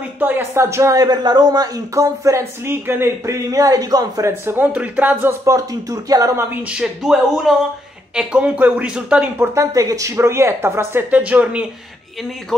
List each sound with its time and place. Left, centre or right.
0.2 s speech: right
1.0 s speech: right
4.3 s speech: right
5.4 s speech: right
6.7 s speech: centre
9.4 s speech: right
11.1 s speech: centre